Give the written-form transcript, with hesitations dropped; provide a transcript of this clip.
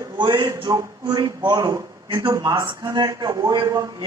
ও এ যোগ করি বলো, কিন্তু মাঝখানে একটা ও এবং।